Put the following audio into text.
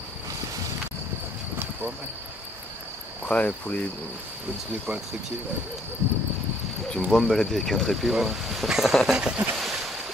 Pas mal. Ouais, pour les. Tu mets pas un trépied. Tu me vois me balader avec un trépied, moi.